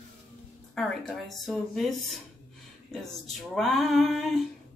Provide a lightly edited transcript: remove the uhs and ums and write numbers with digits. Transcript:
All right, guys, so this is dry.